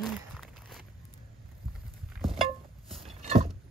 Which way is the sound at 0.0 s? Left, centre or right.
Centre.